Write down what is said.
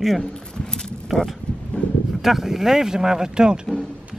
Hier. Dood. Ik dacht dat hij leefde, maar was dood.